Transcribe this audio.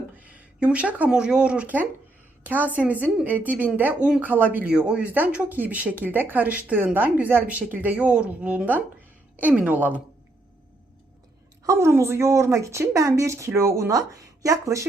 Yumuşak hamur yoğururken kasemizin dibinde un kalabiliyor. O yüzden çok iyi bir şekilde karıştığından, güzel bir şekilde yoğrulduğundan emin olalım. Hamurumuzu yoğurmak için ben 1 kilo una yaklaşık